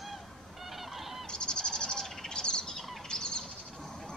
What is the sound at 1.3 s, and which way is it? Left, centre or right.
Bird, left.